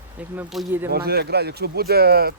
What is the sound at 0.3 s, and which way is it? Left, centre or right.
Speech, centre.